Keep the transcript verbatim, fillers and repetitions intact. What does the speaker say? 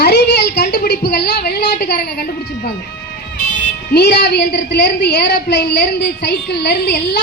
அறிவியல் கண்டுபிடிப்புகள்லாம் வெளிநாட்டுக்காரங்க கண்டுபிடிச்சிருப்பாங்க. நீராவி எந்திரத்துல இருந்து, ஏரோப்ளைன்ல இருந்து, சைக்கிள்ல இருந்து எல்லாம்.